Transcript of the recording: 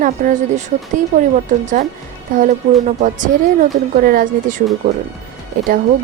আপনারা যদি সত্যিই পরিবর্তন চান, তাহলে পুরনো পথ ছেড়ে নতুন করে রাজনীতি শুরু করুন। এটা হোক।